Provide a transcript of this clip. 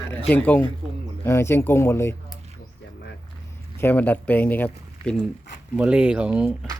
เชียงกง เออเชียงกงหมดเลย แจ่มมาก แค่มาดัดแปลงนี่ครับ เป็นโมเล่ของ